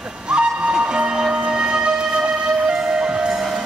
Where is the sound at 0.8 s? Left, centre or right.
Right.